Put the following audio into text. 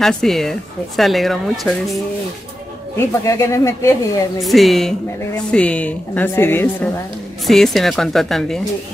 Así es, sí. Se alegró mucho, dice. Sí, sí, porque que no es mentira, me dijo, me alegré mucho. Sí, así dice. Sí, sí me contó también. Sí.